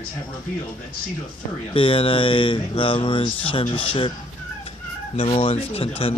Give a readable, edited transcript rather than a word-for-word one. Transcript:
BNA Women's Championship, number one contender.